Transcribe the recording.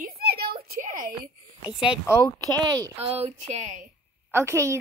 You said okay. I said okay. Okay. Okay, you.